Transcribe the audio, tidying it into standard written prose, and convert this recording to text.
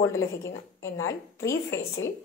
Volt ലഭിക്കുന്നു. എന്നാൽ three ഫേസിൽ